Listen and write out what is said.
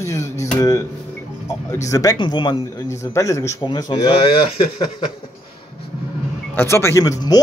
Diese Becken, wo man in diese Bälle gesprungen ist und so. Ja. Als ob er hier mit